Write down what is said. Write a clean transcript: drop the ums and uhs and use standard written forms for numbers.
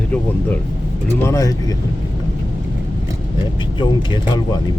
해줘본들 얼마나 해주겠습니까? 예, 빛 좋은 개살구 아닙니까?